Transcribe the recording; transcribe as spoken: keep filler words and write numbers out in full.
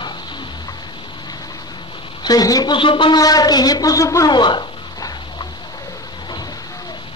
سائين هي پسو پنو آهي ڪي هي پسو پنو آهي؟